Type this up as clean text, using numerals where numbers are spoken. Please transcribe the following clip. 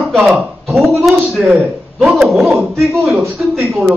なんか東北同士でどんどん物を売っていこうよ、作っていこうよ。